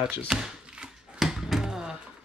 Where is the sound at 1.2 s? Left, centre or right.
Centre.